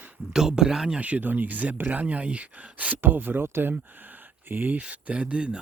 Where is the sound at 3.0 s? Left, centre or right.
Right.